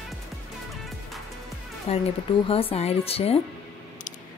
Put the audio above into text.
பாருங்கள், இப்போ 2 ஹவர்ஸ் ஆயிடுச்சு.